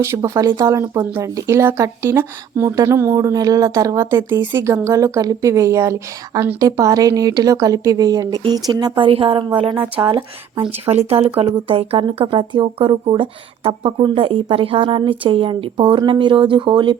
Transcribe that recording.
శుభ ఫలితాలను పొందండి. ఇలా కట్టిన మూటను 3 నెలల తర్వాత తీసి గంగలో కలిపి వేయాలి. అంటే పారే నీటిలో కలిపి వేయండి. ఈ చిన్న పరిహారం వలన చాలా మంచి ఫలితాలు కలుగుతాయి. కనుక ప్రతి ఒక్కరూ కూడా తప్పకుండా ఈ పరిహారాన్ని చేయండి. పౌర్ణమి రోజు హోలీ.